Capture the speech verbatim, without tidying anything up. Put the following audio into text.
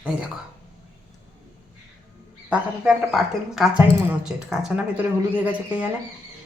এই দেখো, পাকা পেঁপে একটা পারতে কাঁচাই মনে হচ্ছে, কাঁচা না ভেতরে হলুদ হয়ে গেছে কে জানে।